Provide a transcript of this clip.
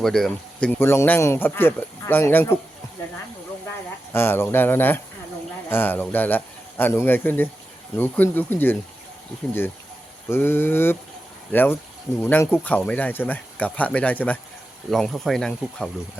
กว่าเดิม ถึงคุณลองนั่งพับเพียบนั่งคุก เดี๋ยวนะหนูลงได้แล้ว ลงได้แล้วนะ ลงได้แล้ว ลงได้แล้วหนูเงยขึ้นดิหนูขึ้นลุกขึ้นยืนลุกขึ้นยืน ปึ๊บ แล้วหนูนั่งคุกเข่าไม่ได้ใช่ไหมกับพระไม่ได้ใช่ไหมลองค่อยๆนั่งคุกเข่าดู